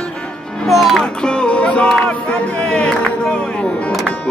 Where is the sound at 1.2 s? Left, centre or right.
Centre.